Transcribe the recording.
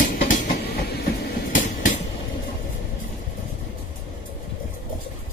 (no speech)